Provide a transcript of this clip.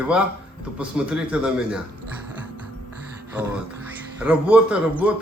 Льва, то посмотрите на меня. Вот. Работа, работа.